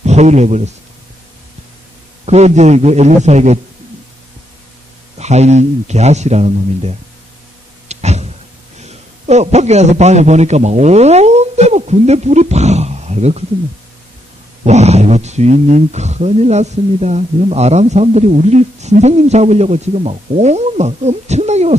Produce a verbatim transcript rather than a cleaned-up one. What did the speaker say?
포위를 해버렸어요. 그 이제 그 엘리사의 그 하인인 게하시라는 놈인데, 어, 밖에 가서 밤에 보니까 막 온데 막 군대 불이 파랗거든요. 와, 이거 주인님 큰일 났습니다. 지금 아람 사람들이 우리를 선생님 잡으려고 지금 막 온, 막 엄청나게.